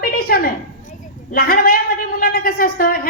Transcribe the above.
Competition आहे. लहान वयामध्ये मुलांना कसं असतं?